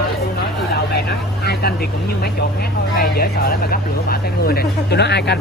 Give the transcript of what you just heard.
Tôi nói từ đầu bà nói ai canh thì cũng như mấy chỗ khác thôi, bà dễ sợ lắm, bà gấp lửa bỏ tay người này. Tôi nói ai canh.